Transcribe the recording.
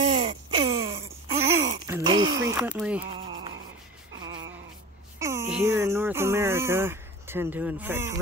And they frequently, here in North America, tend to infect